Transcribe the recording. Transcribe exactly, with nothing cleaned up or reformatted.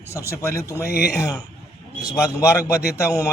सबसे पहले तो मैं इस बात मुबारकबाद देता हूँ।